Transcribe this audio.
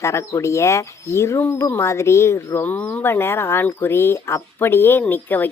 தரக்கூடிய இரும்பு மாதிரி ரொம்ப நேரம் ஆண்குறி அப்படியே நிற்க.